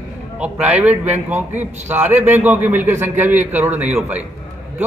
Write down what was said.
और प्राइवेट बैंकों की, सारे बैंकों की मिलकर संख्या भी 1 करोड़ नहीं हो पाई। क्यों?